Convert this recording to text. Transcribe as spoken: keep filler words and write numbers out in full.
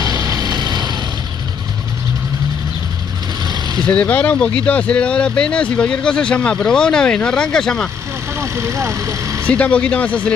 Si se te para un poquito de acelerador apenas y cualquier cosa llama. Probá una vez, no arranca, llama. Está como acelerada, mirá. Sí, está un poquito más acelerada.